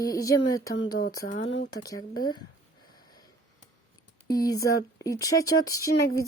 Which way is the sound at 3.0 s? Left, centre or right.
Centre.